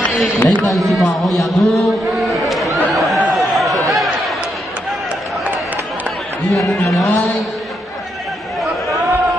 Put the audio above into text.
Lehendabizikoa goian du. Bigarrena ere bai.